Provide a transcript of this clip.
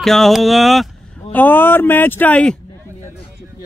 क्या होगा? और मैच टाई।